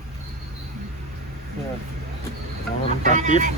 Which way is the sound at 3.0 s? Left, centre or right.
Right.